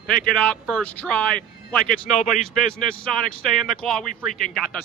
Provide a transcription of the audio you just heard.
Pick it up, first try, like it's nobody's business. Sonic, stay in the claw. We freaking got the